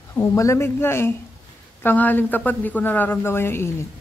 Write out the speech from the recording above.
Oh, malamig nga eh. Tanghaling tapat, di ko nararamdaman yung init.